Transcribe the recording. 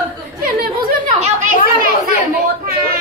Chuyện này vô duyên nhở? Eo cái xinh này, 1 2.